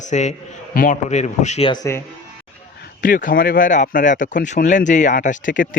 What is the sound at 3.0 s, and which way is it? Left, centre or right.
Speech, left.